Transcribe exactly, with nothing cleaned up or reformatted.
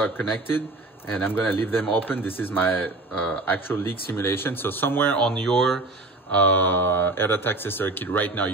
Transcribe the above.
Are connected, and I'm gonna leave them open. This is my uh, actual leak simulation. So somewhere on your uh, AirData Accessor kit right now,